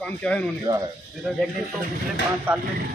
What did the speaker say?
काम क्या है उन्होंने? क्या है? जगदीश तो पिछले 5 साल में।